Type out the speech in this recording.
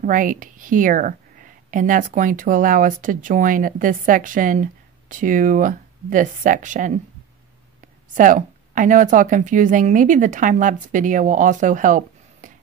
right here. And that's going to allow us to join this section to this section. So I know it's all confusing. Maybe the time-lapse video will also help.